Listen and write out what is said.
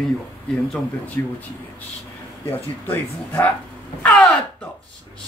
有严重的纠结，要去对付他。啊，都是。